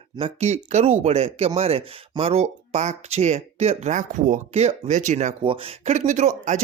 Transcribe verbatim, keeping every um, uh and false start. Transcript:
નક્કી કરવું પડે કે મારે મારો પાક છે તે રાખવો કે વેચી નાખવો. ખેડૂત મિત્રો, આજે.